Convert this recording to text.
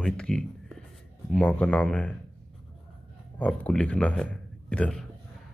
मोहित की माँ का नाम है, आपको लिखना है इधर।